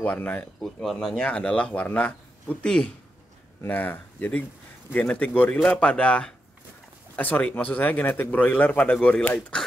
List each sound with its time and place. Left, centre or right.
0.0 s speech: left
3.6 s a man's voice: left